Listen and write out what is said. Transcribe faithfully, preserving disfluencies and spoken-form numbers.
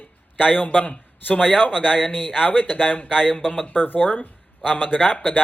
Kaya mo bang sumayaw kagaya ni Awit? Kagaya, kaya mo bang mag-perform, uh, mag-rap, kagaya